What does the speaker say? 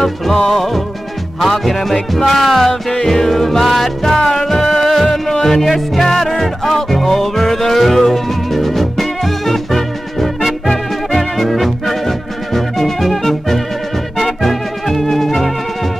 Floor. How can I make love to you, my darling, when you're scattered all over the room?